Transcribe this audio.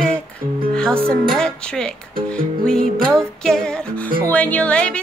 How symmetric we both get when you lay.